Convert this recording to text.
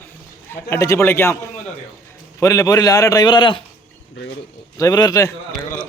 അടിച്ച് പൊളിക്കാം. പോരില്ല പോരില്ല. ആരാ ഡ്രൈവർ? ആരാ ഡ്രൈവർ? വരട്ടെ.